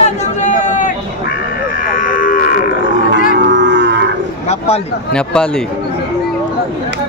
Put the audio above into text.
Nepali. Nepali.